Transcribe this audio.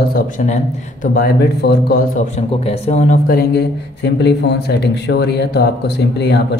Option है, तो vibrate for calls option को कैसे ऑन ऑफ करेंगे। Simply phone setting show हो रही है तो आपको सिंपली यहाँ पर।